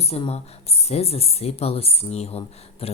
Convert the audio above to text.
Зима все засипало снігом.